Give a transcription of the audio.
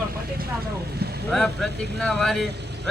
હવે પ્રતિજ્ઞા વાળી.